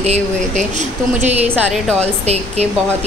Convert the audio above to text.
हुए थे। तो मुझे ये सारे डॉल्स देख के बहुत।